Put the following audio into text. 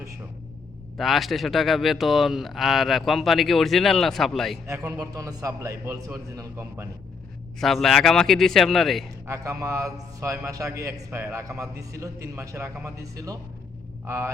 তা 800 টাকা বেতন। আর কোম্পানি কি অরিজিনাল না সাপ্লাই? এখন বর্তমানে সাপ্লাই বলছে, original company. Supply. আকামাকি দিছে আপনারে? আকামা 6 মাস আগে এক্সপায়ার। আকামা দিছিল, 3 মাসের আকামা দিছিল।